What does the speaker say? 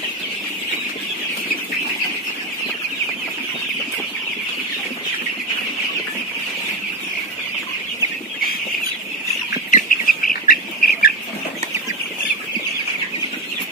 (no speech)